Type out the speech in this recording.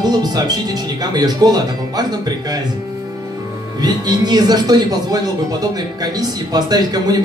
Было бы сообщить ученикам ее школы о таком важном приказе. И ни за что не позволил бы подобной комиссии поставить кому-нибудь.